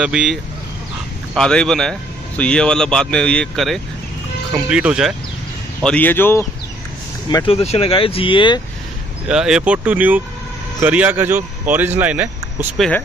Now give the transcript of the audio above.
अभी आधा ही बना है, तो ये वाला बाद में ये करे कंप्लीट हो जाए। और ये जो मेट्रो स्टेशन है गाइज, ये airport to new Kariya का जो ऑरेंज लाइन है उस पर है।